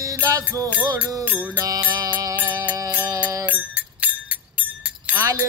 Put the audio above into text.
सोडून आले.